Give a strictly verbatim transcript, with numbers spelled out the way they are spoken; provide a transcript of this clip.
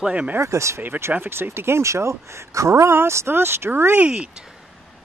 Play America's favorite traffic safety game show, Cross the Street.